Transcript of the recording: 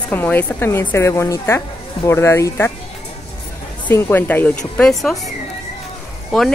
Como esta también se ve bonita, bordadita, 58 pesos. O